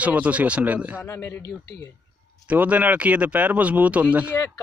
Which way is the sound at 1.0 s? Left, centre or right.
Left.